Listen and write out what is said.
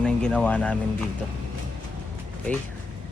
Na yung ginawa namin dito. Okay.